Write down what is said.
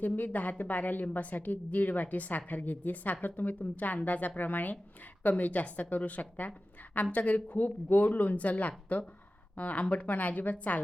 मी 10 ते 12 लिंबासाठी 1.5 वाटी साखर घेते. साखर तुम्ही तुमच्या अंदाजाप्रमाणे कमी जास्त करू शकता. आमच्या घरी खूप गोड लोणचं लागतं, आंबटपणा अजिबात चालत.